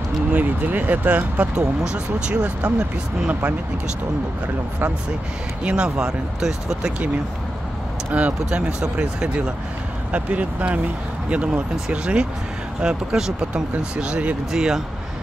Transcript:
Мы видели, это потом уже случилось. Там написано на памятнике, что он был королем Франции и Наварры. То есть вот такими путями все происходило. А перед нами, я думала, консьержери. Покажу потом консьержери, где.